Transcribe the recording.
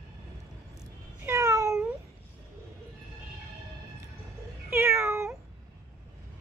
Meow. Meow.